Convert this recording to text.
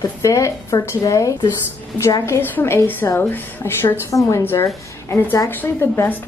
The fit for today, this jacket is from ASOS, my shirt's from Winser, and it's actually the best